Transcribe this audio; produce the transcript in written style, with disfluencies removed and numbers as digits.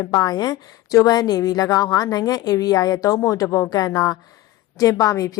ပရန်ကြိုးပမ်းနေပြီး၎င်းဟာနိုင်ငံဧရိယာရဲ့သုံးပုံတစ်ပုံခန့်သာကျင်းပမည်ဖြ